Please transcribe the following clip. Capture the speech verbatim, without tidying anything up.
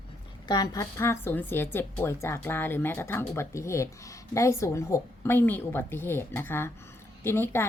การพัดภาคสูญเสียเจ็บป่วยจากลาหรือแม้กระทั่งอุบัติเหตุได้ศูนย์หกไม่มีอุบัติเหตุนะคะ ทีนี้การ